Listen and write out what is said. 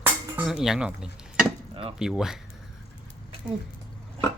เอออีหยังหนอบนี่ เอา ปิวอะ